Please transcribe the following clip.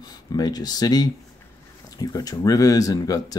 Major city. You've got your rivers and you've got